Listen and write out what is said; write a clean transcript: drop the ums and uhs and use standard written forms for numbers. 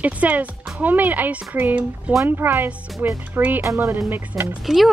It says homemade ice cream, one price with free unlimited mix-ins. Can you